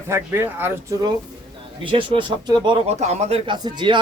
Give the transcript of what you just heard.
থাকবে। আর হচ্ছিল বিশেষ করে সবচেয়ে বড় কথা, আমাদের কাছে যে